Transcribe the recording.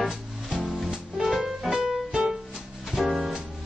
(no speech)